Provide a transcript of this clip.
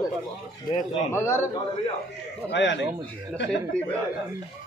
مگر آیا نہیں۔ نصیب دی ڳالھ۔